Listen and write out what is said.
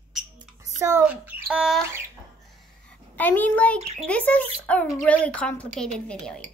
So, I mean, like, this is a really complicated video, you